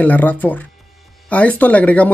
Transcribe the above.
La RAV4. A esto le agregamos